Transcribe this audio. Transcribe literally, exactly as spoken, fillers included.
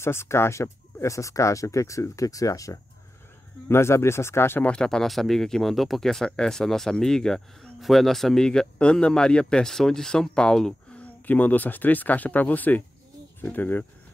Essas caixas, essas caixas, o que é que, o que é que você acha? Nós abrir essas caixas, mostrar para nossa amiga que mandou, porque essa, essa nossa amiga foi a nossa amiga Ana Maria Persson de São Paulo, que mandou essas três caixas para você. Você entendeu?